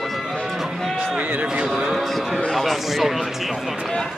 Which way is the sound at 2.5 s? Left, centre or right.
Centre.